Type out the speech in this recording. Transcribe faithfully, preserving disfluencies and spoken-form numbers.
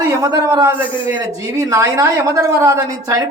యమధర్మరాజు దగ్గర పోయిన జీవి, నాయనా యమధర్మరాజు, నేను చని.